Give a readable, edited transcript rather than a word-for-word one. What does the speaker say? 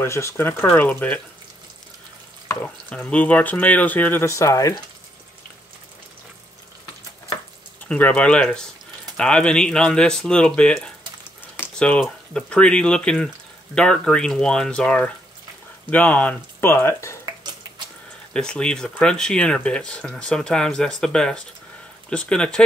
It's just going to curl a bit. So I'm going to move our tomatoes here to the side and grab our lettuce. Now I've been eating on this a little bit, so the pretty looking dark green ones are gone, but this leaves the crunchy inner bits, and sometimes that's the best. Just going to